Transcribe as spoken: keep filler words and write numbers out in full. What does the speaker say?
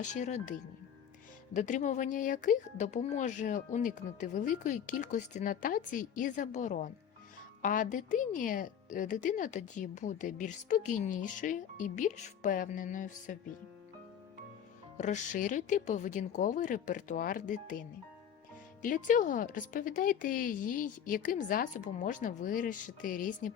Вашій родині, дотримування яких допоможе уникнути великої кількості нотацій і заборон, а дитині, дитина тоді буде більш спокійнішою і більш впевненою в собі. Розширюйте поведінковий репертуар дитини. Для цього розповідайте їй, яким засобом можна вирішити різні